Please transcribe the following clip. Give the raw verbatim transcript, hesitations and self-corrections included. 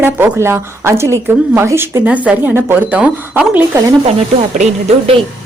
போகலாம், அஞ்சலிக்கும் மகேஷ்க்கு தான் சரியான பொருத்தம், அவங்களே கல்யாணம் பண்ணட்டும் அப்படின்னதும் டேய்.